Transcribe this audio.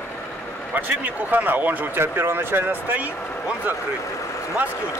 Подшипнику хана, он же у тебя первоначально стоит, он закрытый. Смазки у тебя.